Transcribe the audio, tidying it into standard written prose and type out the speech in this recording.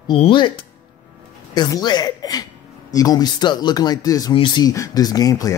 Lit. It's lit. You're gonna be stuck looking like this when you see this gameplay.